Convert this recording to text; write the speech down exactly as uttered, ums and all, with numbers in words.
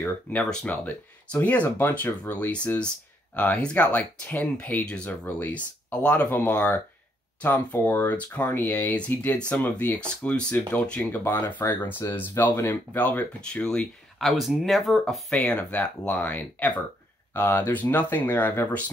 Never smelled it. So he has a bunch of releases. Uh, he's got like ten pages of release. A lot of them are Tom Ford's, Carnier's. He did some of the exclusive Dolce and Gabbana fragrances, Velvet, Velvet Patchouli. I was never a fan of that line, ever. Uh, there's nothing there I've ever smelled.